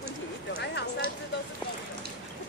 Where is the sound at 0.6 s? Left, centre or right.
Left.